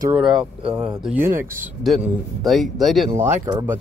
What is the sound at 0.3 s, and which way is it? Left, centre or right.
Speech, centre.